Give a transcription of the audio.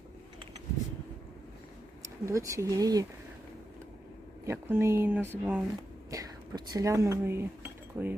До цієї, як вони її назвали, порцелянової такої.